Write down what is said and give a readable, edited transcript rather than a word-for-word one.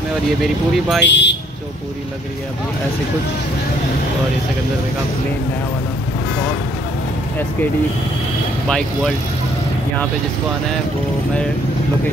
और ये मेरी पूरी बाइक जो पूरी लग रही है अभी ऐसे कुछ। और ये सिकंदर भाई का प्लेन नया वाला shop SKD bike world, यहाँ पे जिसको आना है वो मैं लोकेशन।